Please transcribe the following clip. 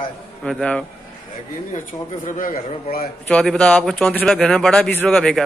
बताओ। 34 रुपये घर में पड़ा है। 34 बताओ आपको 34 रुपये घर में पड़ा है, 20 रुपये का फेंका।